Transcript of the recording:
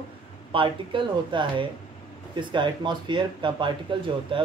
Particle होता है, किसका, एटमॉस्फेयर का पार्टिकल जो होता है।